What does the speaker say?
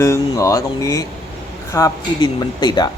นึงเหรอตรงนี้ คราบที่ดินมันติดอ่ะ